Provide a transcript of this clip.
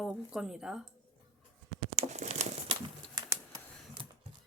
먹어볼 겁니다.